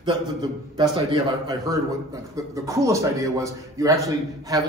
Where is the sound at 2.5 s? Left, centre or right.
Centre.